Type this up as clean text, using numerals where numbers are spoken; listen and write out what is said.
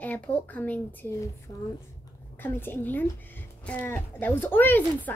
Airport coming to France, coming to England. There was Oreos inside.